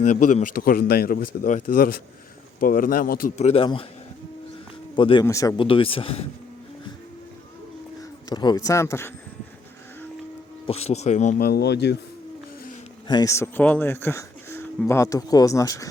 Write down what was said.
Не будемо ж то кожен день робити. Давайте зараз повернемо, тут пройдемо. Подивимося, як будується торговий центр. Послухаємо мелодію "Гей, соколи", яка багато в кого з наших.